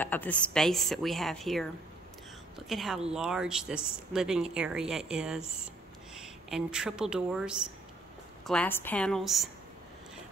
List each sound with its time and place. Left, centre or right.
0.0 s speech: centre
2.7 s a woman's voice: centre